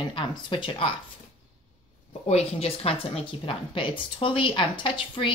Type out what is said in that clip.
Switch it off, or you can just constantly keep it on. But it's totally touch-free.